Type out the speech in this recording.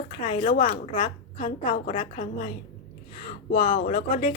ใครระหว่างรักครั้งเก่ากับรักครั้งใหม่ ว้าว แล้วก็ได้